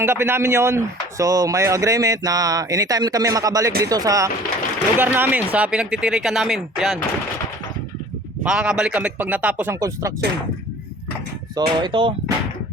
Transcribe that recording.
Tanggapin namin yon. So may agreement na anytime kami makabalik dito sa lugar namin, sa pinagtitirikan namin. Yan. Makakabalik kami pag natapos ang construction. So ito.